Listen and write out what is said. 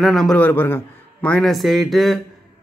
என்ன நம்பர் வரும் பாருங்கள், -8.